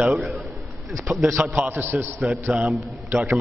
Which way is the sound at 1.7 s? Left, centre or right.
Right.